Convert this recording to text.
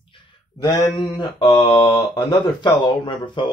Then another fellow, remember fellow